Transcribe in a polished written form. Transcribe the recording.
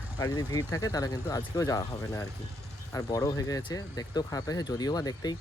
আর যদি ভিড় থাকে তাহলে কিন্তু আজকেও যাওয়া হবে না আর কি। আর বড় হয়ে গেছে, দেখতেও খারাপ লাগছে, যদিও বা দেখতেই।